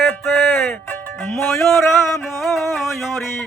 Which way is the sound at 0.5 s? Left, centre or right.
Left.